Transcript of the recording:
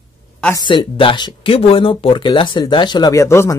Acel Dash. Qué bueno, porque el Acel Dash solo había dos maneras.